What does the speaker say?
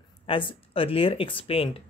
As earlier explained.